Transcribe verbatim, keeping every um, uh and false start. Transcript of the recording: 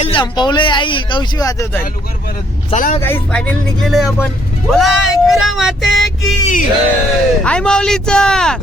संपवलंय आई Cauchy वाजवत आहे. चला काही फायनल निघलेलो आहे आपण. बोला एकविरा माते की, आई माऊलीचा.